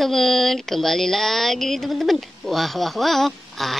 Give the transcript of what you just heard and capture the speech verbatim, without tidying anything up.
Teman, kembali lagi nih teman-teman. Wah, wah, wow.